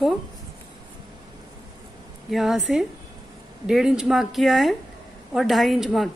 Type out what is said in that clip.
तो यहाँ से 1.5 इंच मार्क किया है और 2.5 इंच मार्क।